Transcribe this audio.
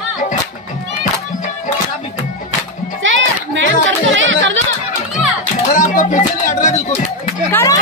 Sir madam कर दो, कर दो। सर आपका पीछे नहीं हट रहा बिल्कुल। करो।